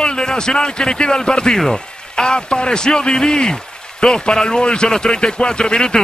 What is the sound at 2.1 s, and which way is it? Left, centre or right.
A man's voice, left.